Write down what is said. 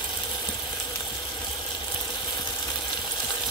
(no speech)